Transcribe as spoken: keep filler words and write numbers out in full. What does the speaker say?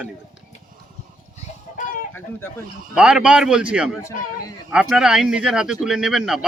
নেবেন। বারবার বলছি আমি, আপনারা আইন নিজের হাতে তুলে নেবেন না।